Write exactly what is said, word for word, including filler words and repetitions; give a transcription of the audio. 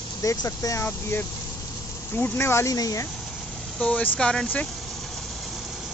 देख सकते हैं आप, ये टूटने वाली नहीं है, तो इस कारण से।